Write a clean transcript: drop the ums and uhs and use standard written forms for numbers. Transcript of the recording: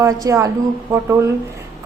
আছে আলু, পটল।